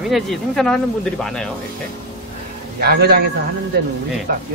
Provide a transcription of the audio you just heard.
미네지 생산하는 분들이 많아요, 이렇게. 야구장에서 하는 데는 우리 집밖에.